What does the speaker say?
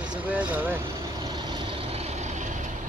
Về rồi đây.